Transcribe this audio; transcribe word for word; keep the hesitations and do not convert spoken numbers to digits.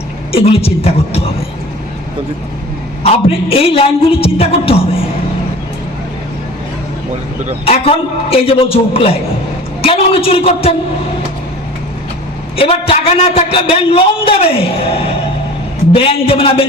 এগুলি চিন্তা করতে হবে। আপনি এই লাইনগুলি চিন্তা করতে হবে। এখন এই যে বলছে হুক লাইন, কেন আপনি চুরি করতেন? এবার টাকা না থাকলে ব্যাংক লোন দেবে, ব্যাংক দেবে না।